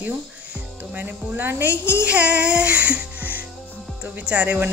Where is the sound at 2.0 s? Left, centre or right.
Centre.